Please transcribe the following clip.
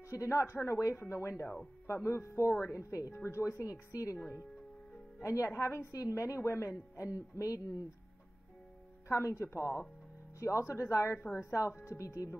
She did not turn away from the window, but moved forward in faith, rejoicing exceedingly. And yet, having seen many women and maidens coming to Paul, she also desired for herself to be deemed